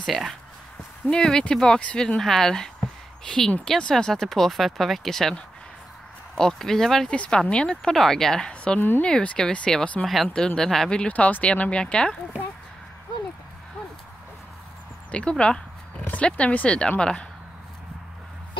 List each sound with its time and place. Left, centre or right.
1.1 s speech: centre
10.0 s speech: centre
15.0 s speech: centre